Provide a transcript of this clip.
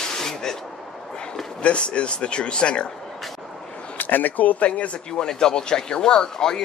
See that this is the true center. And the cool thing is, if you want to double check your work, all you